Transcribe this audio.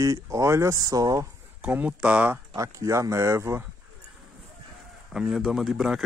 E olha só como tá aqui a névoa. A minha dama de branca.